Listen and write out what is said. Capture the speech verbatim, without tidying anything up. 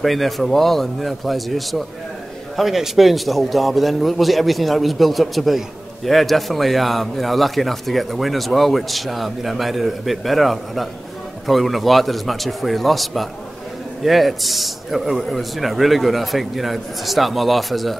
Been there for a while, and you know, players are used to it. Having experienced the Hull derby, then, was it everything that it was built up to be? Yeah, definitely. Um, you know, lucky enough to get the win as well, which um, you know made it a bit better. I, I, don't, I probably wouldn't have liked it as much if we lost, but yeah, it's it, it was you know really good. And I think you know to start my life as a